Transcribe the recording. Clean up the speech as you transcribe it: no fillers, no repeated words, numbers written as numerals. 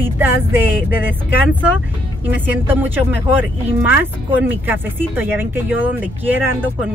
De descanso y me siento mucho mejor, y más con mi cafecito. Ya ven que yo donde quiera ando con